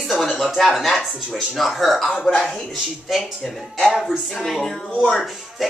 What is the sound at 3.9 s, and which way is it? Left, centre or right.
Speech, centre.